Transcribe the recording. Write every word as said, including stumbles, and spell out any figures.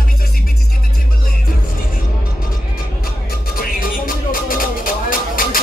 Thirsty bitches get the Timberlands.